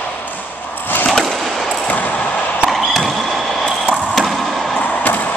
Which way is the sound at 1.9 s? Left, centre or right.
Left.